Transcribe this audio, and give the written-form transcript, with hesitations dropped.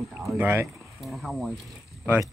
Đấy. Không rồi. Rồi.